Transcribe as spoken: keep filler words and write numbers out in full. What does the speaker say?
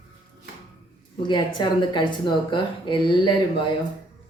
നമുക്ക് ഈ അച്ചാറൊന്ന് കഴിച്ച് നോക്കുക. എല്ലാവരും വായോ.